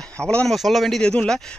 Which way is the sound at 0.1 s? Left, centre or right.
Left.